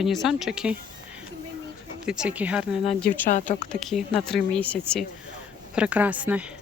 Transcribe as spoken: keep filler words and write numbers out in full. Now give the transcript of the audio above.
Комбінезончики. Дивіться, які гарні на дівчаток, такі на три місяці. Прекрасне.